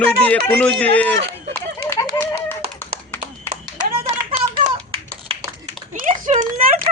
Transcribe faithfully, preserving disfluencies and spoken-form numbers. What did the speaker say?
দিয়ে কুনুই দিয়ে। ধরো, ধরো, খাও, খাও। কি সুন্দর।